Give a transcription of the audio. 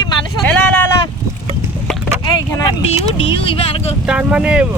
মানুষ। এলা এলা এলা। এইখানে। ডিউ ডিউ ইবার গো। তার মানে।